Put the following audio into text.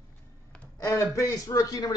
And a base rookie number